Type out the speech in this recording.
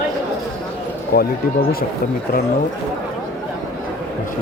Quality बघू शकता मित्रांनो.